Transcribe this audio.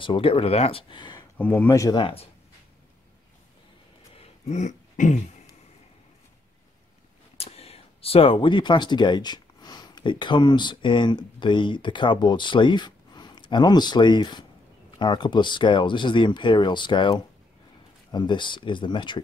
So we'll get rid of that and we'll measure that. So with your Plastigage, it comes in the cardboard sleeve, and on the sleeve are a couple of scales. This is the imperial scale and this is the metric